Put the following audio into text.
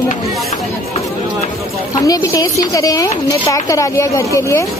हमने अभी टेस्ट नहीं करे हैं, हमने पैक करा लिया घर के लिए।